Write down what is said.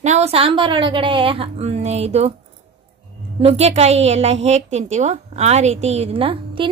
ನಾವು ಸಾಂಬಾರೊಳಗಡೆ ಇದು ನುಗ್ಗೆಕಾಯಿ ಎಲ್ಲ ಹೇಗೆ ತಿಂತೀವೋ ಆ ರೀತಿ ಇದನ್ನ.